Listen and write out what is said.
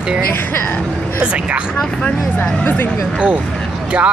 Theory? Yeah. Bazinga. How funny is that? Bazinga. Oh,